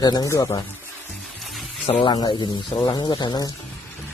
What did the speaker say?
Kadang itu apa? Selang kayak gini. Selang itu kadang.